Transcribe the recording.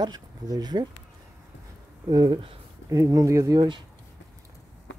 Como podeis ver, num dia de hoje.